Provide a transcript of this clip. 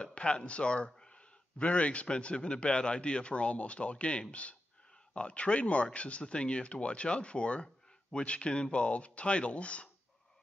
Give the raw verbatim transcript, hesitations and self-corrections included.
Patents are very expensive and a bad idea for almost all games. Uh, trademarks is the thing you have to watch out for, which can involve titles.